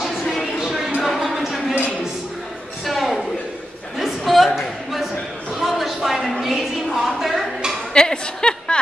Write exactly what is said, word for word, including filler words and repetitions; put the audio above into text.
Just making sure you go home with your goodies. So, this book was published by an amazing author.